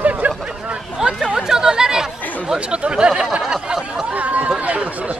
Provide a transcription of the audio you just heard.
8 dólares. 8 dólares.